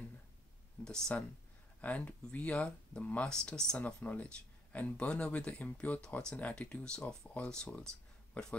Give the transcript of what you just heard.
The sun, and we are the master sun of knowledge, and burn away the impure thoughts and attitudes of all souls. But for